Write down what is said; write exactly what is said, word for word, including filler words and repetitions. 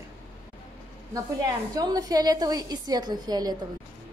Напыляем темно-фиолетовый и светлый фиолетовый.